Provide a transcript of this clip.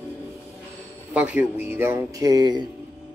Fuck it, we don't care.